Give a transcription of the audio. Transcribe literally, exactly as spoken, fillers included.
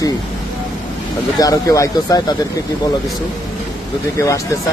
আর যদি আরো কেউ আইতে চায়, তাদেরকে কি বলো কিছু, যদি কেউ আসতে চায়?